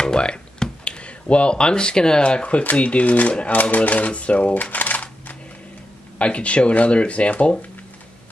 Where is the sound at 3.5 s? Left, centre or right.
Left.